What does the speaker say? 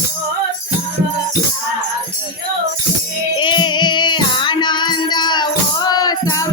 ઉત્સવ આવ્યો રે. એ આનંદ ઉત્સવ.